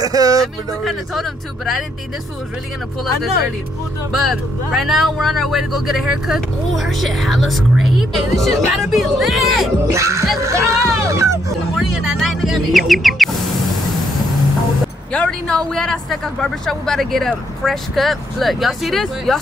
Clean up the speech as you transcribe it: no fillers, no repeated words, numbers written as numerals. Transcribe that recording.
I mean, we kind of told him to, but I didn't think this fool was really gonna pull up this early. But right now, we're on our way to go get a haircut. Oh, her shit hella scraped. Hey, this shit's gotta be lit. Let's go. In the morning and at night, nigga. You already know we at Azteca's Barbershop. We about to get a fresh cut. Look, y'all see this? Y'all